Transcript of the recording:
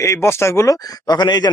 এই বস্তাগুলো তখন এই যে।